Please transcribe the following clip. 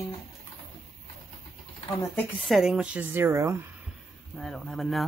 On the thickest setting, which is 0. I don't have enough.